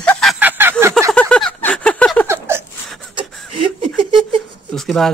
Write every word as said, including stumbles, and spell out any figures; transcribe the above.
तो उसके बाद।